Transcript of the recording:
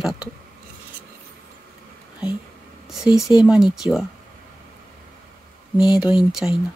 ラト。はい。水星マニキュア。 Made in China。